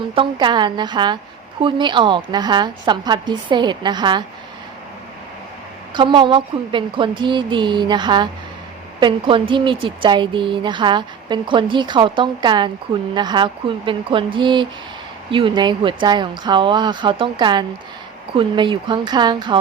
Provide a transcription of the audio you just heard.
ต้องการนะคะ พูดไม่ออกนะคะ สัมผัสพิเศษนะคะ เขามองว่าคุณเป็นคนที่ดีนะคะ เป็นคนที่มีจิตใจดีนะคะ เป็นคนที่เขาต้องการคุณนะคะ คุณเป็นคนที่ อยู่ในหัวใจของเขาอะค่ะเขาต้องการ คุณมาอยู่ข้างๆเขา